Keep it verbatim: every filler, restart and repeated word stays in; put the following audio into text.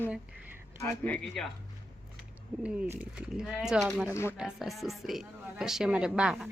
નહીં લીધી. જો અમારા મોટા સાસુ છે, પછી અમારે બા.